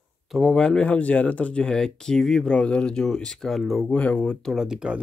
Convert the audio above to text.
तो मोबाइल में हम ज़्यादातर जो है कीवी ब्राउज़र जो इसका लोगो है वो थोड़ा दिखा दूँ।